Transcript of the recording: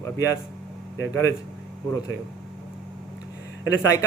અભ્યાસ તે ઘરે જ પૂરો થયો. એટલે સાયકલ.